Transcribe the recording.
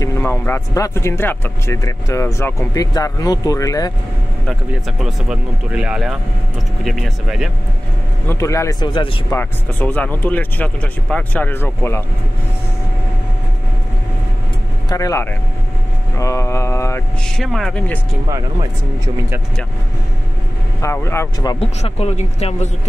Numai un braț. Brațul din dreapta, ce drept, joacă un pic, dar nuturile, dacă vedeți acolo să văd nuturile alea, nu știu cât de bine se vede, nuturile alea se uzează și pe ax, că s-au uzat nuturile și atunci și pe ax și are jocul ăla care îl are. Ce mai avem de schimbat? Că nu mai țin nicio minte atâtea. Au ceva bucș acolo, din câte am văzut.